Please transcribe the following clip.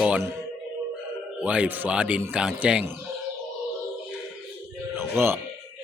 ก่อน ไหว้ฟ้าดินกลางแจ้ง เราก็